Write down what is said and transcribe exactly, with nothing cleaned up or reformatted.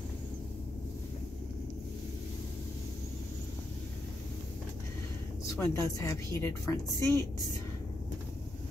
This one does have heated front seats.